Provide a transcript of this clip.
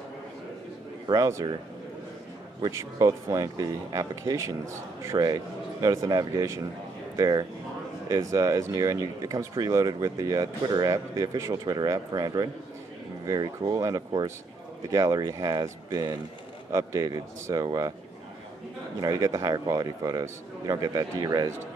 Browser, which both flank the applications tray. Notice the navigation there is new, and it comes preloaded with the Twitter app, the official Twitter app for Android. Very cool, and of course the gallery has been updated, so you know, you get the higher quality photos. You don't get that derezzed.